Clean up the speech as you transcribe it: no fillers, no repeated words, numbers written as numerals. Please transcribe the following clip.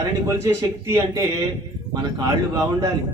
దానిని కొలిచే శక్తి అంటే మన కాళ్ళు బాగుండాలి.